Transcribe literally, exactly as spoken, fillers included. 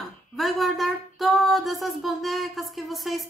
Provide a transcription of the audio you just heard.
Vai guardar todas as bonecas que vocês